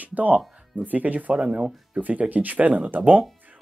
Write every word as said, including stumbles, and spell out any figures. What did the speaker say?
Então, ó, não fica de fora não, que eu fico aqui te esperando, tá bom?